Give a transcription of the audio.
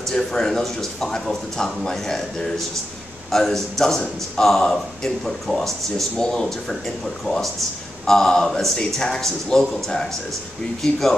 Different, and those are just five off the top of my head. There's dozens of input costs, small little different input costs, state taxes, local taxes. You keep going.